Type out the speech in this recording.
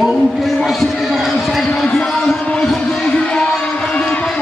Oké, hartstikke. We gaan eens kijken naar de finale van boys van 7 jaar. We gaan eens even kijken.